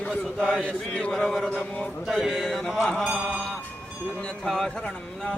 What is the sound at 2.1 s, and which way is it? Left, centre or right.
Speech, centre.